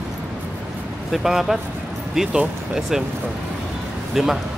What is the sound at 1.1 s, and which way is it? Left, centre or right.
Speech, centre.